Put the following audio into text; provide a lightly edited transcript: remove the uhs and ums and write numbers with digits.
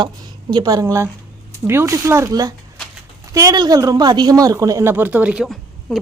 இங்கே பாருங்களேன், பியூட்டிஃபுல்லாக இருக்குல்ல. தேடல்கள் ரொம்ப அதிகமாக இருக்கணும் என்னை பொறுத்த வரைக்கும். இங்கே.